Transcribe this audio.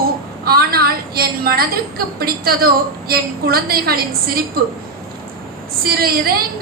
ஆனால் என் மனதிற்கு பிடித்ததோ என் குழந்தைகளின் சிரிப்பு. சிறு இதயங்கள்.